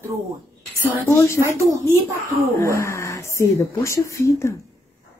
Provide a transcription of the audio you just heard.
Patroa. A senhora Poxa. Vai dormir, patroa. Ah, Cida, poxa vida.